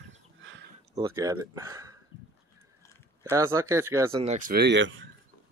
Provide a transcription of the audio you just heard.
Look at it. Guys, I'll catch you guys in the next video.